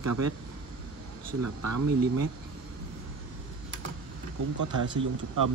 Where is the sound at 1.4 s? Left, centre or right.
Right.